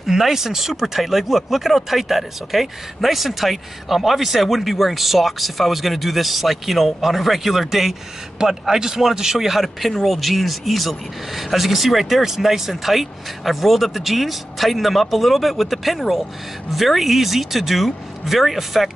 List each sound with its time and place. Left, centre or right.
0.0 s speech: centre
8.4 s a man's voice: centre